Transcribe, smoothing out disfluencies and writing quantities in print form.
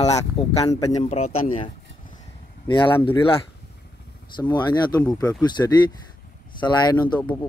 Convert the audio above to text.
Melakukan penyemprotan ya. Ini alhamdulillah semuanya tumbuh bagus. Jadi selain untuk pupuk